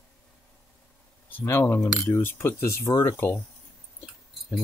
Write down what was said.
So now what I'm going to do is put this vertical and